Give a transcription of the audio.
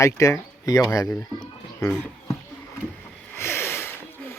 মাইকটা ইয়ে হয়ে যাবে।